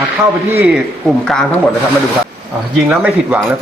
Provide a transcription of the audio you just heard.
เข้าไปที่กลุ่มกลางทั้งหมดเลยครับมาดูครับยิงแล้วไม่ผิดหวังนะ